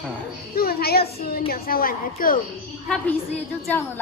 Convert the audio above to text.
这么他要吃两三碗才够。他平时也就这样的。